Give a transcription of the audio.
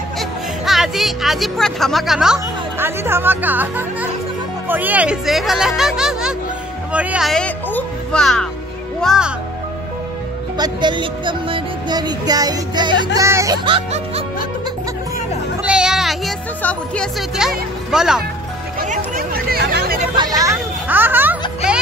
আজি পুৰা ধামাকা ন, আজি ধামাকা কৰি আহিছে এইফালে। বঢ়িয়া। এই বাহ ৱাহ, পতলি কমৰ ধৰি যাই যাই যাই। বোলে ইয়াত আহি আছো, চব উঠি আছো এতিয়া, বলক। হা হা।